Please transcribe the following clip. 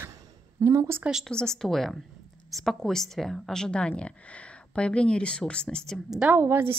Не могу сказать, что застоя, спокойствие, ожидание, появление ресурсности. Да, у вас здесь